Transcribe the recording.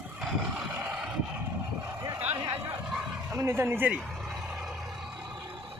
আমি নিজেরই।